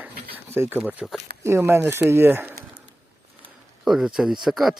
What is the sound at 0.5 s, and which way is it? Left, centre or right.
Speech, right.